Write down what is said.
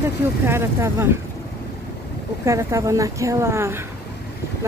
Que o cara tava naquela.